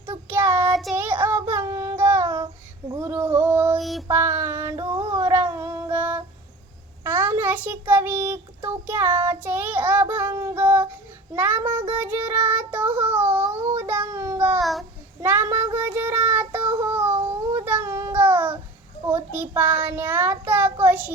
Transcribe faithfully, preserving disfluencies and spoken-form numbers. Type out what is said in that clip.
तुक्याचे अभंग, गुरु होई पांडुरंग. आम्हा शिकवी तुक्याचे अभंग, नाम गजरात हो दंग, नाम गजरात हो दंग. पोती पाण्यात कशी.